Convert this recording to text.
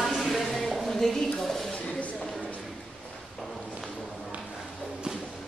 Non te dico.